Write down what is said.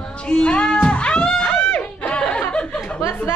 Cheese! What's that?